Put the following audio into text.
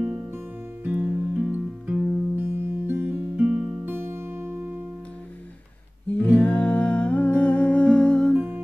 ยาม